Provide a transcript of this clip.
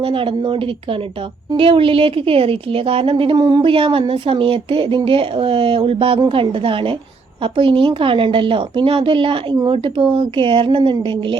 നടന്നുകൊണ്ടിരിക്കുകയാണ് കേട്ടോ. ഇതിന്റെ ഉള്ളിലേക്ക് കയറിയിട്ടില്ല, കാരണം ഇതിന് മുമ്പ് ഞാൻ വന്ന സമയത്ത് ഇതിന്റെ ഉൾഭാഗം കണ്ടതാണ്. അപ്പോൾ ഇനിയും കാണണ്ടല്ലോ. പിന്നെ അതല്ല, ഇങ്ങോട്ടിപ്പോൾ കയറണമെന്നുണ്ടെങ്കിൽ